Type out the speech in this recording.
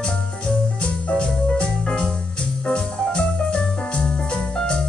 (no speech)